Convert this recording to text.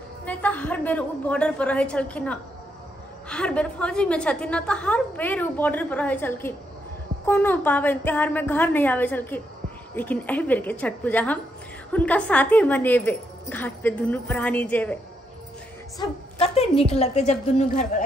नहीं तऽ हर बेर ओ बॉर्डर पर रहै छलखिन हँ, हर बेर फौजी में छथिन न तऽ हर बेर ओ बॉर्डर पर रहै छलखिन, कोनो पाबनि त्योहार में घर नहीं आबै छलखिन। लेकिन एहि बेर के छठ पूजा हम हुनका साथे मनेबै, घाट पे दुनू प्राणी जेबै, सब कते नीक लगतै जब दुनू घर वाला।